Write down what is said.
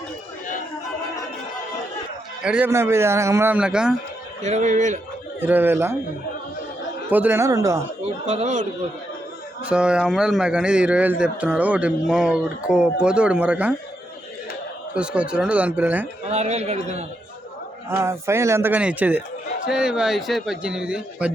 ఎక్కడ చెప్పినా ఇది అమ్మడం లెక్క? 20,000. 20,000. పోతులేనా రెండు? ఒకటి పదవ, ఒకటి పోతు. సో అమ్మడాల మేక అనేది 20,000 చెప్తున్నాడు. ఒకటి పోతు, ఒకటి మరొక. చూసుకోవచ్చు, రెండు దాని పిల్లలే. 16,000 కడుగుతున్నాను. ఫైనల్ ఎంతకని ఇచ్చేది? ఇచ్చేది 18.